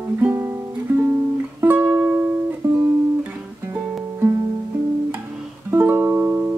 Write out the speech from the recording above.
(no speech)